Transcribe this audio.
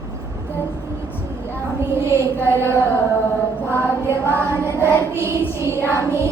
धरतीची आम्ही लेकर भाग्यवान, धरतीची आम्ही.